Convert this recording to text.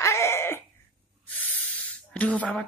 Aduh, Papa.